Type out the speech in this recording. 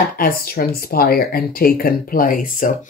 Has transpired and taken place. So.